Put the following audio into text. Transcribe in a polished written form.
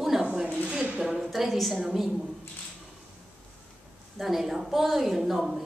Una puede mentir, pero los tres dicen lo mismo. Dan el apodo y el nombre.